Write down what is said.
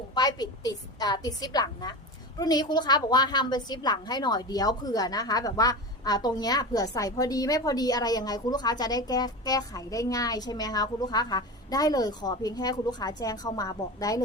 ป้ายปิดติดซิปหลังนะรุ่นนี้คุณลูกค้าบอกว่าทำเป็นซิปหลังให้หน่อยเดี๋ยวเผื่อนะคะ แบบว่าตรงเนี้ยเผื่อใส่พอดีไม่พอดีอะไรยังไง คุณลูกค้าจะได้แก้ไขได้ง่ายใช่ไหมคะคุณลูกค้าคะได้เลยขอเพียงแค่คุณลูกค้าแจ้งเข้ามาบอกได้เลย